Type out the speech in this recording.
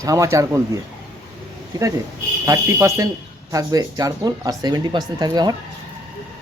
ঝামা charcoal দিয়ে, ঠিক আছে? 30% থাকবে চারকোল আর 70% থাকবে আমার।